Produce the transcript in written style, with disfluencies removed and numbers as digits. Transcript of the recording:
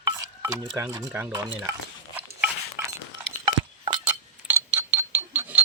กินอยู่กลางดินกลางดอนนี่แหละ